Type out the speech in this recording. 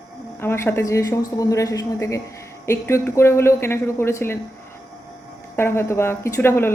আমার সাথে যে সমস্ত বন্ধুরা সে সময় থেকে একটু একটু করে হলেও কেনা শুরু করেছিলেন, তারা হয়তো বা কিছুটা হলেও।